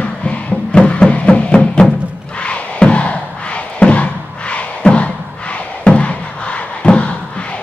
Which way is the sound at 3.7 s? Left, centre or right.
Left.